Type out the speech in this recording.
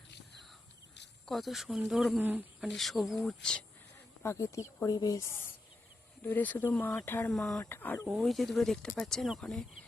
কত সুন্দর মানে সবুজ প্রাকৃতিক পরিবেশ। দূরে শুধু মাঠ আর মাঠ, আর ওই যে দূরে দেখতে পাচ্ছেন ওখানে।